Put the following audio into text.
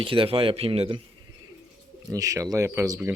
İki defa yapayım dedim. İnşallah yaparız bugün.